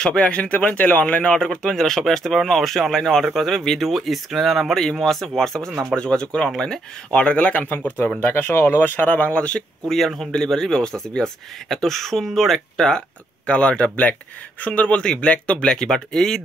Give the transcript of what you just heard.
শপে এসে নিতে পারেন, চাইলে অনলাইনে অর্ডার করতে পারেন। যারা শপে আসতে পারেন না অবশ্যই অনলাইনে অর্ডার করা যাবে। ভিডিও স্ক্রিনে নাম্বার, ইমো আছে, হোয়াটসঅ্যাপ আছে, নাম্বারে যোগাযোগ করে অনলাইনে অর্ডারগুলো কনফার্ম করতে পারবেন। ঢাকা সহ অল ওভার সারা বাংলাদেশে কুরিয়ার হোম ডেলিভারির ব্যবস্থা আছে। বিয়াস এত সুন্দর একটা কালার, এটা ব্ল্যাক, সুন্দর বলতে কি ব্ল্যাক তো ব্ল্যাকই, বাট এই